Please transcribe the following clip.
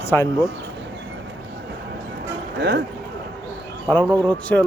Signboard. হ্যাঁ, পানামনগর হচ্ছে।